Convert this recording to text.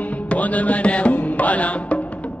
හොඳම නැවුම් වළං.